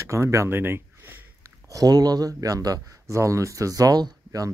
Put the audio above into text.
Chiqqani bu yoqda hol bo'ladi, bu yoqda zalni ustida zal, bu yoqda.